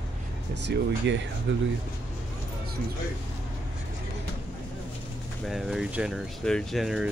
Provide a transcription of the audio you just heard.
Let's see what we get. Hallelujah. Excuse me. Man, very generous, very generous.